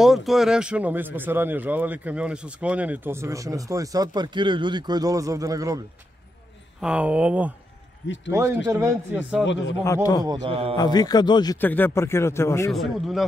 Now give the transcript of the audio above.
To je rešeno, mi smo se ranije žalili, kamioni su sklonjeni, to se više ne stoji. Sad parkiraju ljudi koji dolaze ovde na groblje. A ovo? To je intervencija sad zbog vodovoda. A vi kad dođete, gde parkirate vašu? Mi u